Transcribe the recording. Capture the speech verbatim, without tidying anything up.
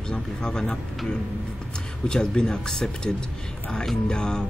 Example, if you have an app which has been accepted uh, in the.